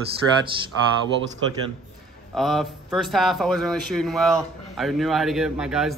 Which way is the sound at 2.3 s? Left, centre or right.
Centre.